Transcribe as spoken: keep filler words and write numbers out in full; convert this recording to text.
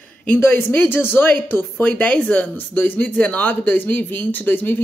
Em dois mil e dezoito foi dez anos, dois mil e dezenove, dois mil e vinte, dois mil e vinte.